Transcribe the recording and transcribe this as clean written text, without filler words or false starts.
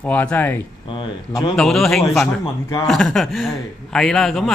哇！真係諗到都興奮。親民㗎，係啦，咁啊。